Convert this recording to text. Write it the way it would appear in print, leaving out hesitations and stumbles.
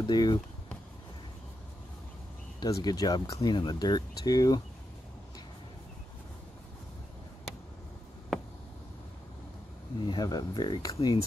Do. Does a good job cleaning the dirt too. And you have a very clean